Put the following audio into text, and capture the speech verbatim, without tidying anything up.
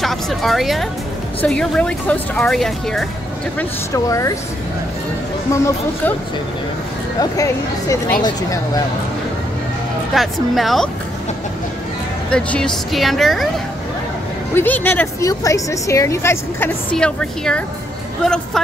Shops at Aria. So you're really close to Aria here. Different stores. Momofuku. Okay, you just say the name. I'll let you handle that one. That's Milk. The Juice Standard. We've eaten at a few places here, and you guys can kind of see over here. Little fun.